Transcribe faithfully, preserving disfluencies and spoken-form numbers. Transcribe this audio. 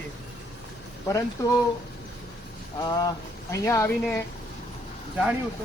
પરંતુ અ, અહીંયા આવીને જાણ્યું તો.